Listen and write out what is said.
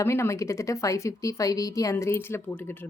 நம்ம கிட்டத்தட்ட 550, 580 அந்த ரேஞ்சில் போட்டுக்கிட்டு.